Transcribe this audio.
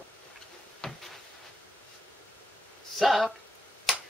Sup?